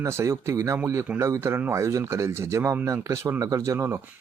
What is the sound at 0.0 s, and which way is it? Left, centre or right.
Speech, right.